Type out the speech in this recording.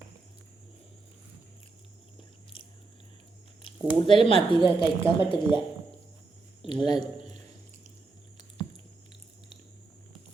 കൂടുതൽ മധുരം കഴിക്കാൻ പറ്റില്ല. നല്ല.